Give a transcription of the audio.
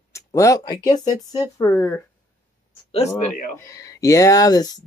Well, I guess that's it for this video. Yeah, this.